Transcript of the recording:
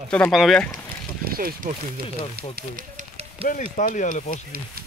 Co tam, panowie? Cześć, spokój. Spokój. Byli, stali, ale poszli.